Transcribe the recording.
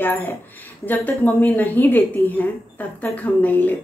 है। जब तक मम्मी नहीं देती हैं तब तक हम नहीं लेते।